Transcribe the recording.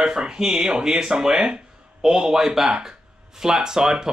From here or here somewhere, all the way back, flat side pocket.